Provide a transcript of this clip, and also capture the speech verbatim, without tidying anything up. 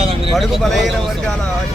బడుగు బలహీన వర్గాల.